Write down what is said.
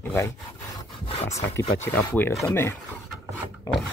E vai passar aqui para tirar a poeira também. Ó.